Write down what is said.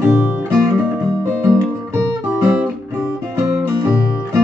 (no speech)